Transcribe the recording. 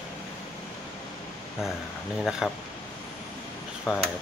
นี่นะครับ ไฟ